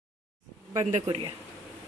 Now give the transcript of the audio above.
बंद करूया.